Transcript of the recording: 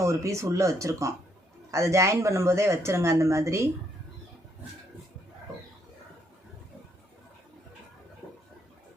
ஒரு பீஸ் உள்ளே வச்சுருக்கோம். அதை ஜாயின் பண்ணும்போதே வச்சுருங்க அந்த மாதிரி.